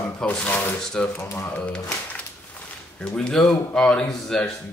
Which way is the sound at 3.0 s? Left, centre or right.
Centre.